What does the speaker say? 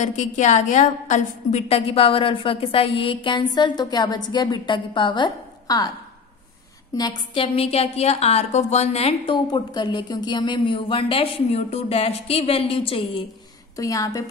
करके क्या आ गया, बीटा की पावर अल्फा के साथ ये कैंसिल, तो क्या बच गया, बीटा की power are. Next step में क्या किया, आर को 1 एंड 2 पुट कर लिया, क्योंकि हमें mu 1 dash mu 2 dash की वैल्यू चाहिए। तो यहाँ पे।